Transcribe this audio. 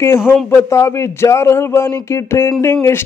के हम बतावे जा रहल बानी कि ट्रेंडिंग।